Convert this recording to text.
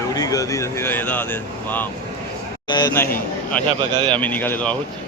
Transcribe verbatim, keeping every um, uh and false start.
एवढी गर्दी जशी काय याला आले. वा काय नाही, अशा प्रकारे आम्ही निघालेलो आहोत.